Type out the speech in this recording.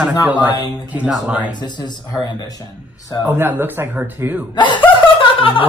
She's not lying. She's not lying. This is her ambition. So. Oh, that looks like her too.